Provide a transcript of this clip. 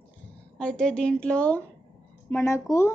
అయితే దీంట్లో మనకు.